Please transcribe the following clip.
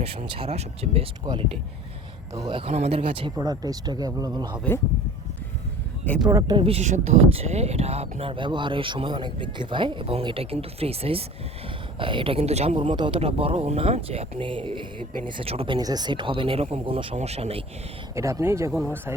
ছাড়া সবচেয়ে best quality. তো এখন আমাদের কাছে প্রোডাক্ট স্টকে অ্যাভেলেবল হবে। এই প্রোডাক্টটার বিশেষত্ব হচ্ছে এটা আপনার ব্যবহারের সময় অনেক বৃদ্ধি পায় এবং এটা কিন্তু ফ্রি সাইজ। এটা কিন্তু জাম্বুর মতো অতটা বড়ও না যে আপনি পেনিসে, ছোটো পেনিসে সেট হবেন, এরকম কোনো সমস্যা নাই। এটা আপনি যে কোনো সাইজ।